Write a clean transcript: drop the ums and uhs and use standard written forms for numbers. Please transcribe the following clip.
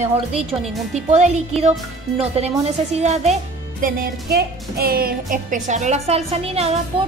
Mejor dicho, ningún tipo de líquido, no tenemos necesidad de tener que espesar la salsa ni nada.